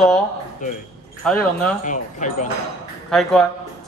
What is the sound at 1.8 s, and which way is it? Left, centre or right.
Speech, left.